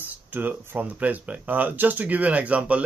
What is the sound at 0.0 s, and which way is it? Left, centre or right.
Speech, right.